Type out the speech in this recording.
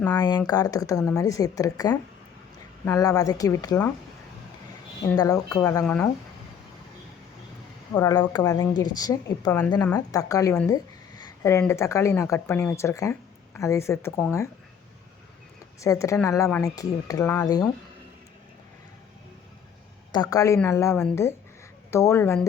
நான் என் காரத்துக்கு தகுந்த மாதிரி சேர்த்துருக்கேன். நல்லா வதக்கி விட்டுடலாம். இந்த அளவுக்கு வதங்கணும். ஓரளவுக்கு வதங்கிடுச்சு. இப்போ வந்து நம்ம தக்காளி வந்து 2 தக்காளி நான் கட் பண்ணி வச்சுருக்கேன், அதை சேர்த்துக்கோங்க. சேர்த்துட்டு நல்லா வணக்கி விட்டுடலாம். அதையும் தக்காளி நல்லா வந்து தோல் வந்து.